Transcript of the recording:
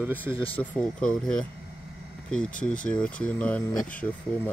So this is just the fault code here, P2029 mixture format.